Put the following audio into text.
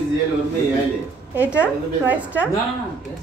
এটা প্রাইসটা?